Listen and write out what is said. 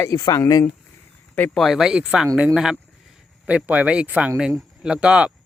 อีกฝั่งหนึ่ง ไปปล่อยไว้อีกฝั่งหนึ่งนะครับ ไปปล่อยไว้อีกฝั่งหนึ่งแล้วก็